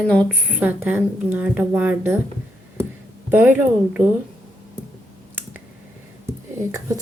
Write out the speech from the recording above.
Not zaten bunlar da vardı. Böyle oldu. Kapat.